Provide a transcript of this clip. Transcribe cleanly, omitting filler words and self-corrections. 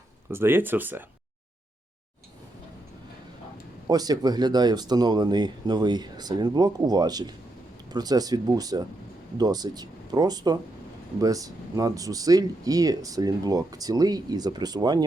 Здається, все. Ось як виглядає встановлений новий салінблок у важіль. Процес відбувся досить просто, без надзусиль, і салінблок цілий, і запресування.